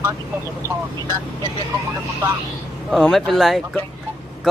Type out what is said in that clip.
เออไม่เป็นไรก็